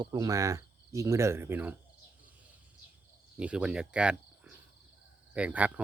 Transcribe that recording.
ตกลงมาอีกมื้อเด้อนะพี่น้อง นี่คือบรรยากาศแปลงผัก